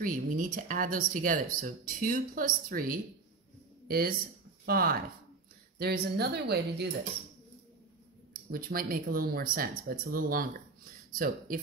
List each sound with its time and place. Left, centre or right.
0.0 s a woman's voice: right
8.3 s speech: right